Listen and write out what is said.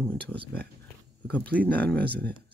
Went towards the back. A complete non-resident.